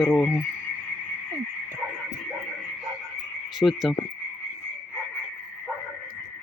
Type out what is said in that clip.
Дорогу. Що там?